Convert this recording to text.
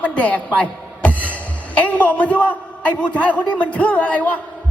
มันแดกไป เอ็งบอกมาสิว่า ไอ้ผู้ชายคนนี้มันชื่ออะไรวะ